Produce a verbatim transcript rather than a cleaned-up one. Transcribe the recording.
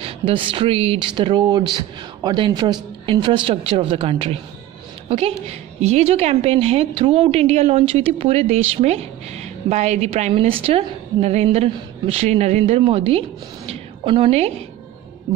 The streets, the roads और the infrastructure of the country. Okay, ये जो campaign है throughout India launch हुई थी पूरे देश में by the Prime Minister Narendra Shri Narendra Modi. उन्होंने।